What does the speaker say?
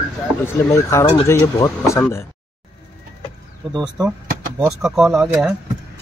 इसलिए मैं ये खा रहा हूँ, मुझे ये बहुत पसंद है। तो दोस्तों बॉस का कॉल आ गया है।